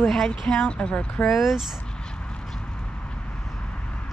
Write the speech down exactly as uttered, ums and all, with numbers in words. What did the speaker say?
A head count of our crows.